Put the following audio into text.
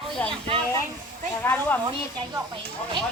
เครื่องแกงแล้วก็รวมมิตร